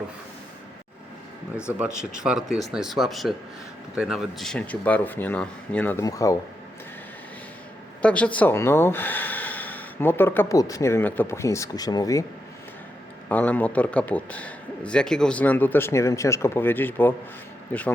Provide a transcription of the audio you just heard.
No i zobaczcie, czwarty jest najsłabszy. Tutaj nawet 10 barów nie nadmuchało. Także co, no motor kaput. Nie wiem, jak to po chińsku się mówi, ale motor kaput. Z jakiego względu też nie wiem, ciężko powiedzieć, bo już Wam